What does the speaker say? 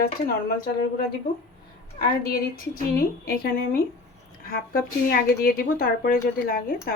হচ্ছে নর্মাল চালের গুঁড়া দিব। আর দিয়ে দিচ্ছি চিনি। এখানে আমি হাফ কাপ চিনি আগে দিয়ে দিব, তারপরে যদি লাগে।